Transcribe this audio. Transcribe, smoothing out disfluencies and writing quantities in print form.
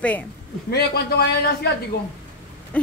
Mire cuánto vale el asiático.